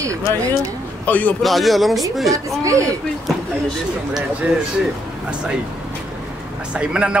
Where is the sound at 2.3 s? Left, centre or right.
Right.